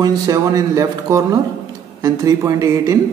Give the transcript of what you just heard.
7 in left corner and 3.8 in